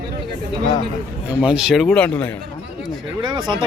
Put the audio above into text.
మంచి షెడ్ కూడా అంటున్నాయి. సంత.